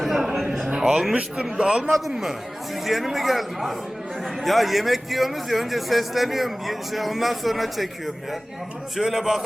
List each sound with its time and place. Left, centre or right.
0.0 s a sound: centre
0.7 s speech: centre
1.5 s a man's voice: centre
1.8 s a man's voice: centre